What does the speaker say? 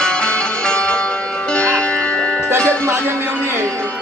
तसेच माझे मेवणे.